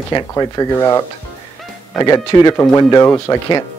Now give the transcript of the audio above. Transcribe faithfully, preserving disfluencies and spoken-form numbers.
I can't quite figure out. I got two different windows. I can't.